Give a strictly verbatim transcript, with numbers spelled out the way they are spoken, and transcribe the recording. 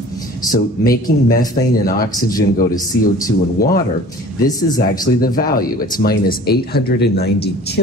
So making methane and oxygen go to C O two and water, this is actually the value. It's minus eight hundred ninety.